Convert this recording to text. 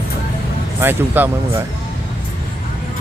Ngay trung tâm ấy mọi người.